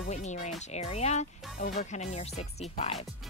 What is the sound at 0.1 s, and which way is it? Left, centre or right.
Speech, left.